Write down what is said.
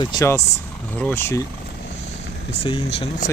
Час, гроші і все інше. Ну, це.